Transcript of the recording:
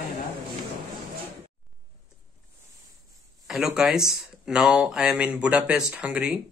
Hello guys, now I am in Budapest, Hungary.